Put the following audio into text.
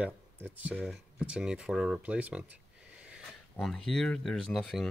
Yeah, it's a need for a replacement. On here there's nothing.